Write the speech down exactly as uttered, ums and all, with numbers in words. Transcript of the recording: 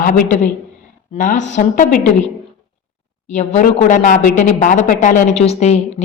బిడ్డవే, నా సొంత బిడ్డవి. ఎవ్వరూ కూడా నా బిడ్డని బాధ పెట్టాలి అని చూస్తే.